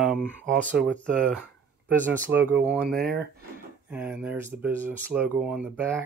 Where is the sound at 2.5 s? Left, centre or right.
Centre.